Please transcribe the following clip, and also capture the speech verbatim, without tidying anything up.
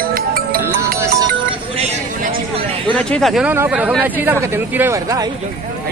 Una hechiza, ¿sí o no? No, pero es una hechiza porque tiene un tiro de verdad ahí. Yo, ahí.